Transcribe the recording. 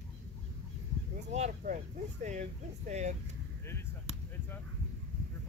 It was a lot of prayer. Please stay in, please stay in. 87, 87.